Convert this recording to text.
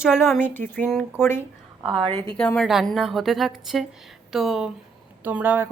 চলো আমি টিফিন করি, আর এদিকে আমার রান্না হতে থাকছে। তো তোমরাও এখন।